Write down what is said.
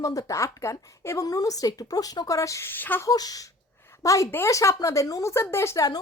বন্দরটা আটকান এবং নুনুসরে একটু প্রশ্ন করার সাহস। ভাই, দেশ আপনাদের, নুনুসের দেশ না।